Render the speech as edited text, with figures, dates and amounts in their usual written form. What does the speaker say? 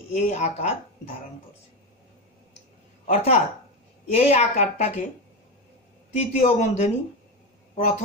এই আকার ধারণ করছে। অর্থাৎ এই আকারটাকে তৃতীয় বন্ধনী, প্রথম।